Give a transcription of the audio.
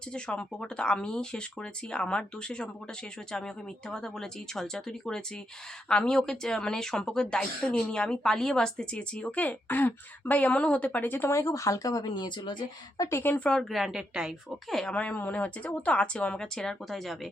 যে সম্পর্কটা তো আমিই শেষ করেছি, আমার দোষে সম্পর্কটা শেষ হয়েছে, আমি ওকে মিথ্যা কথা বলেছি, ছলচাতুরি করেছি, আমি ওকে মানে সম্পর্কের দায়িত্ব নিয়ে নিই, আমি পালিয়ে বাঁচতে চেয়েছি, ওকে। বা এমনও হতে পারে যে তোমাকে খুব হালকাভাবে নিয়েছিল যে taken for granted type, okay. আমার মনে হচ্ছে যে ও তো আছে, ও আমাকে ছেড়ে আর কোথায় যাবে।